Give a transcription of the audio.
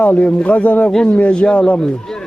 Alıyorum. Kazana konmayacağı alamıyorum.